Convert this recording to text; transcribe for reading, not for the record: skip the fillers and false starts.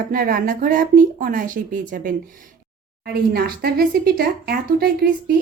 আপনার রান্নাঘরে আপনি অনায়াসেই পেয়ে যাবেন। আর এই নাস্তার রেসিপিটা এতটাই ক্রিস্পি,